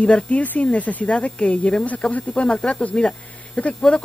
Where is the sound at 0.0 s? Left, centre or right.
Left.